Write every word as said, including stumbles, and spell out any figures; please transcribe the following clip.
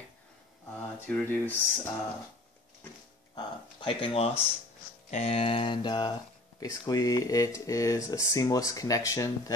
uh, to reduce uh, uh, piping loss, and uh, basically it is a seamless connection.